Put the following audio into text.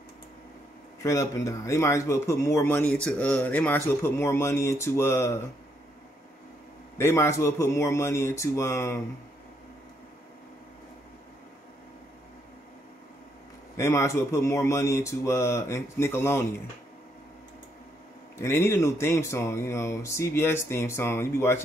Straight up and down. They might as well put more money into Nickelodeon. And they need a new theme song, you know, CBS theme song. You be watching.